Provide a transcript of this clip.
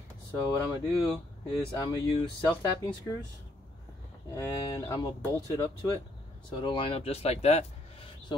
So what I'm gonna do is I'm gonna use self-tapping screws and I'm gonna bolt it up to it so it'll line up just like that. So